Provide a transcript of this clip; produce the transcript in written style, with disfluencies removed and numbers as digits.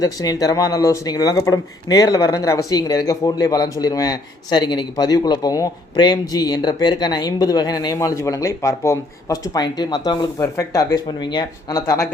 தட்சணையில் தரமான ஆலோசனைகள் வழங்கப்படும். நேரில் வரணுங்கிற அவசியம் கிடையாது. ஃபோன்லேயே பலன் சொல்லிடுவேன். சரிங்க, இன்னைக்கு பதிவுக்குள்ள போவோம். பிரேம்ஜி என்ற பேருக்கான 50 வகையான நேமாலஜி பலன்களை பார்ப்போம். ஃபஸ்ட்டு பாயிண்ட்டு, மற்றவங்களுக்கு பெர்ஃபெக்டாக அட்வைஸ் பண்ணுவீங்க. ஆனால் தனக்கு